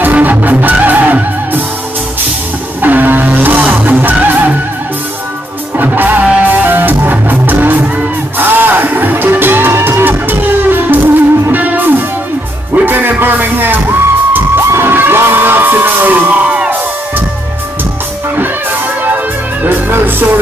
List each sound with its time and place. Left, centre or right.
0.0 s music: right
2.8 s music: right
5.9 s music: right
14.6 s crowd: right
14.9 s music: right
18.3 s music: right